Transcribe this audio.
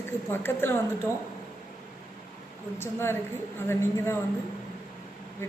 பக்கத்தில் வந்துட்டோம், கொஞ்சம் தான் இருக்குது. அதை நீங்கள் தான் வந்து.